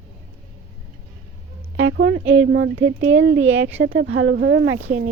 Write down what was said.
এখন এর মধ্যে তেল দিয়ে একসাথে ভালোভাবে মাখিয়ে নিচ্ছি।